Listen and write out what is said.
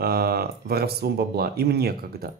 воровством бабла. Им некогда.